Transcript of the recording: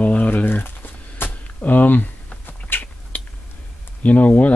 All out of there. You know what?